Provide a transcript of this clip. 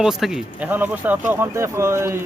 অবস্থা কি? এখন অবস্থা তো ওখান থেকে।